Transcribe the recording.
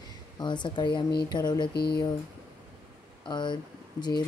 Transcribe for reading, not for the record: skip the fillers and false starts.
सकाळी आम्ही ठरवलं की जे.